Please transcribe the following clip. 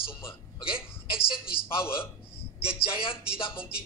Semua. Okay? Action is power. Kejayaan tidak mungkin.